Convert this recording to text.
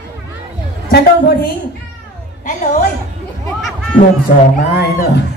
ฉันโดนผัวทิ้ง ได้เลย รูปสองนะอ้ายเนอะ